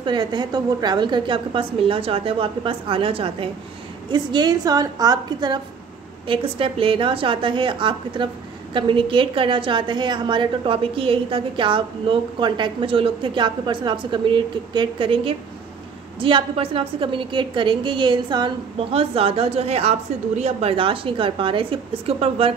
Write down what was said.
पे रहते हैं तो वो ट्रैवल करके आपके पास मिलना चाहता है, वो आपके पास आना चाहता है। ये इंसान आपकी तरफ एक स्टेप लेना चाहता है, आपकी तरफ कम्युनिकेट करना चाहता है। हमारा तो टॉपिक ही यही था कि क्या आप नो कॉन्टैक्ट में जो लोग थे, क्या आपके पर्सन आपसे कम्युनिकेट करेंगे? जी, आपके पर्सन आपसे कम्युनिकेट करेंगे। ये इंसान बहुत ज़्यादा जो है आपसे दूरी अब बर्दाश्त नहीं कर पा रहा है, इसके ऊपर वर्क।